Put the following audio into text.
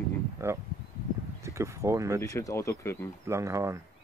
Ja. Dicke Frauen mit Und dich ins Auto kippen. Langen Haaren.